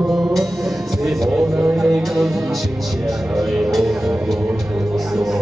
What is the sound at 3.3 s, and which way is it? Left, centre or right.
Music, centre.